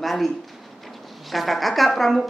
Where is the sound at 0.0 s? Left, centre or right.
Centre.